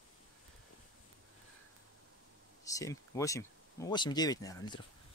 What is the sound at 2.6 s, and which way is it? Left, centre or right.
Speech, centre.